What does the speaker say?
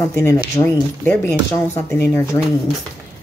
Something in a dream. They're being shown something in their dreams.